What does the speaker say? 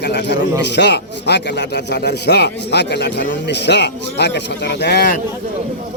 18 1900, 18 1800, 18 1900, 17 দেন।